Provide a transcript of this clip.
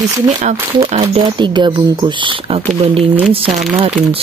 Di sini aku ada 3 bungkus. Aku bandingin sama Rinso.